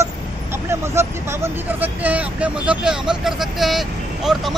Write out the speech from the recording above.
अपने मज़हब की पाबंदी कर सकते हैं, अपने मज़हब पे अमल कर सकते हैं और तमाम।